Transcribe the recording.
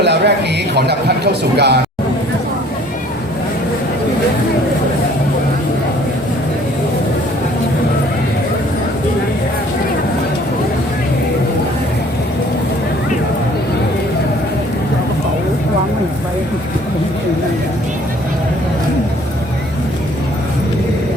ลาแรกนี้ขอนำท่านเข้าสู่การ วางไว้ไป